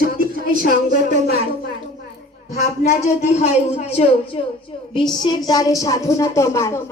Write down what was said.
যদি হয় সঙ্গ তোমার, ভাবনা যদি হয় উচ্চ, বিশ্বের দ্বারে সাধনা তোমার।